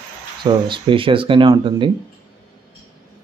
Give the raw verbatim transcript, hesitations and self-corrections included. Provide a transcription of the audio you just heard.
So స్పేషియస్గానే ఉంటుంది.